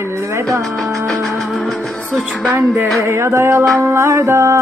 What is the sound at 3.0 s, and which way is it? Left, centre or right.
Music, right.